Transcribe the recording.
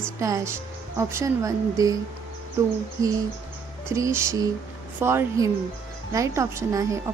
Dash. Option 1 they, 2 he, 3 she, 4 him. Right option आहे.